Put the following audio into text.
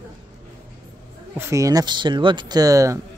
وفي نفس الوقت.